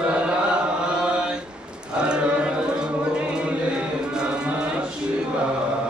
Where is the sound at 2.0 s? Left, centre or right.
Right.